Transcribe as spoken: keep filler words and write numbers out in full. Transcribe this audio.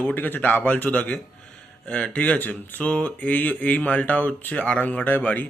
ঠিক আছে, এটা আবাল চোদাকে, ঠিক আছে। সো এই এই মালটা হচ্ছে আড়ংঘাটায় বাড়ি।